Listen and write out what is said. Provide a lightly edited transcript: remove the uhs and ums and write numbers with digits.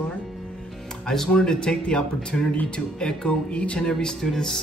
I just wanted to take the opportunity to echo each and every student's